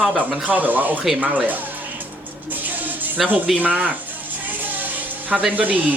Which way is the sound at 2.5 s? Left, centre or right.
Right.